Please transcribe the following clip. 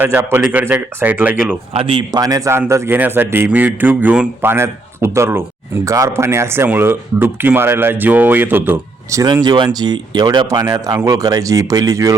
पलीकडच्या साईडला गेलो. आधी पाण्याचा अंदाज घेण्यासाठी मी ट्यूब घेऊन पाण्यात उतरलो. गार पाणी असल्यामुळं डुबकी मारायला जीवावर येत होतं. चिरंजीवांची एवढ्या पाण्यात आंघोळ करायची ही पहिलीच वेळ.